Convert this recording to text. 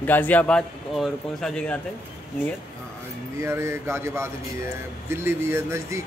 गाज़ियाबाद और कौन सा जगह आता है नियर? हाँ, नियर गाजियाबाद भी है, दिल्ली भी है, नज़दीक।